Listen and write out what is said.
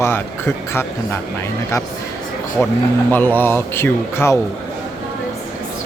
ว่าคึกคักขนาดไหนนะครับ คนมารอคิวเข้า